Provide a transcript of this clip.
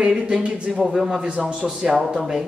Ele tem que desenvolver uma visão social também.